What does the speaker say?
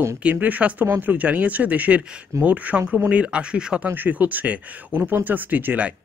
কেন্দ্রীয় স্বাস্থ্য মন্ত্রক জানিয়েছে, দেশের মোট সংক্রমণের 80% হচ্ছে 49টি জেলায়।